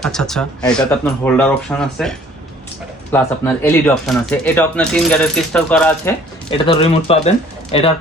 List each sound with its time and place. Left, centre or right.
0.0 s speech: centre
6.5 s speech: centre